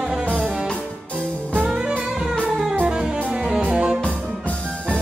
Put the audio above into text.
(no speech)